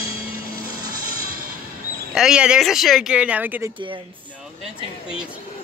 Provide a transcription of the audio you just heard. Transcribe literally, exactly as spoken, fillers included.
Oh yeah, there's a sugar. Now we're gonna dance. No dancing, please.